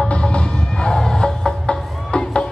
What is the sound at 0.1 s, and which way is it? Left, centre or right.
Music, left.